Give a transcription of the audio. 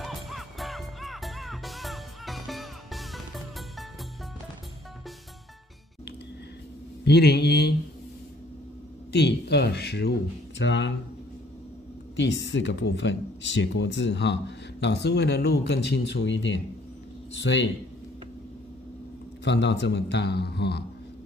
101第25章第四个部分，写国字哈。老师为了录更清楚一点，所以放到这么大哈。